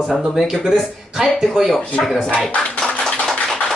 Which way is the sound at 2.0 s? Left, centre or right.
Centre.